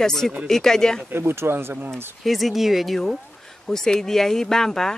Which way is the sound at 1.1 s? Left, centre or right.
Right.